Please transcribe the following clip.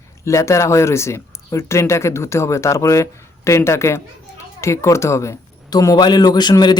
লেতেরা হয়ে রয়েছে। ওই ট্রেনটাকে ধুতে হবে, তারপরে ট্রেনটাকে ঠিক করতে হবে। তো মোবাইলে লোকেশন মেরে।